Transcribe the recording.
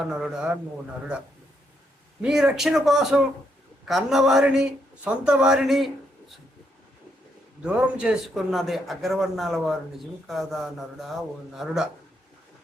నరుడా, నువ్వు నరుడా. మీ రక్షణ కోసం కన్నవారిని సొంత వారిని దూరం చేసుకున్నది అగ్రవర్ణాల వారు నిజం కాదా నరుడా, ఓ నరుడా?